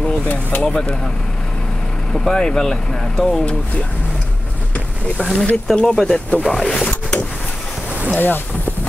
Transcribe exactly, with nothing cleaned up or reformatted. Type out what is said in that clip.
Luultiin, että lopetetaan päivälle nämä touhut ja eipähän me sitten lopetettukaan. Ja, ja, ja.